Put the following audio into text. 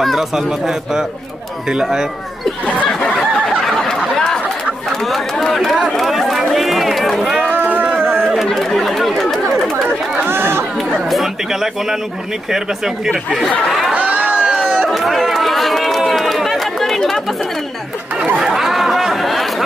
15 साल मते ता ढिला आए। ओन्ती कला कोना नू घुरनी खेर बेसे उक्की रखे।